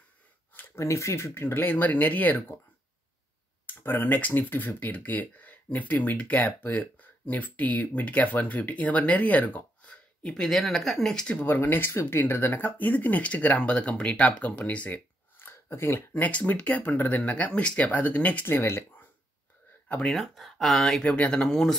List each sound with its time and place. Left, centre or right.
0.7 s speech: left
3.6 s speech: left; by 11.3 s centre
11.3 s speech: left
15.3 s speech: left
18.4 s speech: left
20.1 s speech: centre